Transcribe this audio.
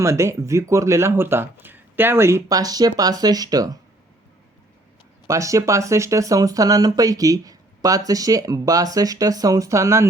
मध्ये विखुरलेला होता. त्यावेळी 565 संस्थानांपैकी 562 संस्थानांनी.